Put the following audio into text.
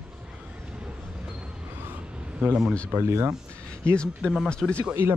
De la municipalidad. Y es un tema más turístico y la